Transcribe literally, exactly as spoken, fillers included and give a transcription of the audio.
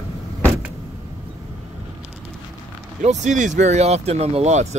You don't see these very often on the lots.